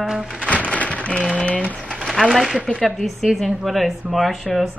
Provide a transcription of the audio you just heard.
And I like to pick up these seasonings, whether it's Marshalls.